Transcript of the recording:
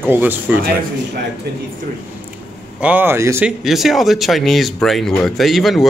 All this food, man. Average like 23. Ah, you see? You see how the Chinese brain work? They even work.